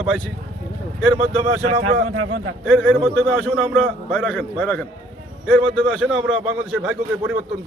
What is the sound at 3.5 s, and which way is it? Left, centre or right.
A man's voice, centre.